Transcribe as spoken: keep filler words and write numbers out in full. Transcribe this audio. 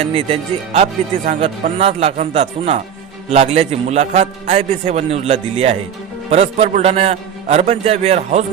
यांनी त्यांची आपबीती सांगत पन्नास लाखांचा चुना लागल्याची मुलाखत I B seven न्यूजला दिली आहे. परस्पर बुलढाणा अर्बनच्या वेअर हाऊस.